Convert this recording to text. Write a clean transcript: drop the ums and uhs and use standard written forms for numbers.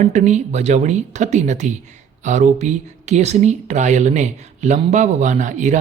વોરંટની બજવણી થતી નથી. આરોપી કેસની ટ્રાયલને લંબાવવાના.